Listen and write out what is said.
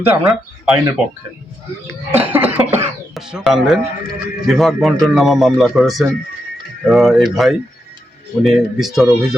আমরা আইনের পক্ষে। জানলেন, বিভাগ বন্টন নামা মামলা করেছেন এই ভাই, উনি বিস্তর অভিযোগ।